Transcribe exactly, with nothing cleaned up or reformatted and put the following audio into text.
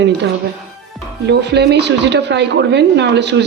নিতে হবে। লো ফ্লেমেই সুজিটা ফ্রাই করবেন, না হলে সুজি।